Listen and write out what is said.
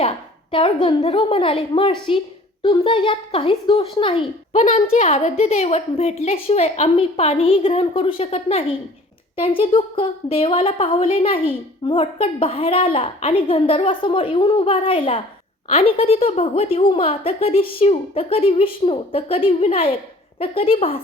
त्यावर गंधर्व म्हणाले, महर्षी, तुमचा यात काहीच दोष नाही, पण आमचे आराध्य दैवत भेटल्याशिवाय आम्ही पाणीही ग्रहण करू शकत नाही. त्यांचे दुःख देवाला पाहवले नाही. मोहटकट बाहेर आला आणि गंधर्वासमोर येऊन उभा राहिला. आणि कधी तो भगवती उमा, तर कधी शिव, तर कधी विष्णू, तर कधी विनायक, तर कधी.